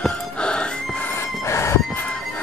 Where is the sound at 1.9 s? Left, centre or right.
Left.